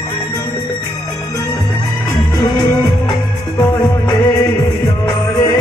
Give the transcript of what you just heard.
(no speech)